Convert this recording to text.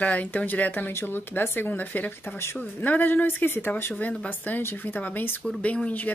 Então, diretamente o look da segunda-feira, porque tava chovendo. Na verdade, eu não esqueci, tava chovendo bastante, enfim, tava bem escuro, bem ruim de